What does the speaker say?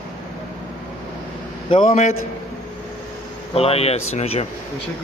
Devam et. Kolay gelsin hocam. Teşekkür.